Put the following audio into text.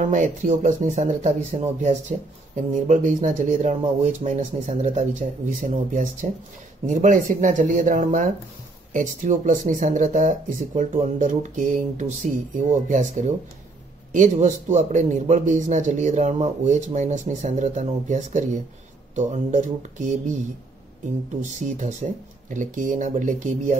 H3O પ્લસની સાંદ્રતા વિશેનો અભ્યાસ છે, એમ નિર્બળ બેઝના જલીય દ્રાવણમાં OH માઇનસની સાંદ્રતા વિશેનો અભ્યાસ છે. નિર્બળ એસિડના જલીય દ્રાવણમાં H3O પ્લસની સાંદ્રતા is equal to under root K into C એવો અભ્યાસ કર્યો. એ જ વસ્તુ આપણે નિર્બળ બેઝના જલીય દ્રાવણમાં OH માઇનસની સાંદ્રતાનો અભ્યાસ કરીએ તો under root Kb into C થશે, એટલે કે એના બદલે કેબી.